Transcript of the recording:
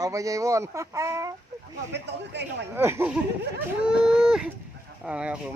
เอาไปยายว่อน เป็นโตคือไก่หน่อย นะครับผม